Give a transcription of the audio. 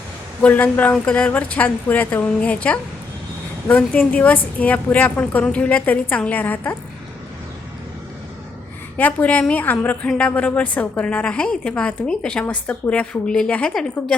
Golden brown कलरवर छान पुऱ्या तळून घ्यायच्या. 2-3 दिवस या पुऱ्या आपण करून ठेवल्या तरी चांगल्या राहतात. या पुऱ्या मी आम्रखंडाबरोबर सर्व करणार आहे. इथे पहा तुम्ही कशा मस्त पुऱ्या फुगलेल्या आहेत आणि खूप जास्त.